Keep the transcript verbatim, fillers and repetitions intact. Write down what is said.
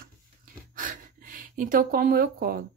Então, como eu colo?